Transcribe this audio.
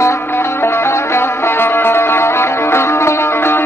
(no speech)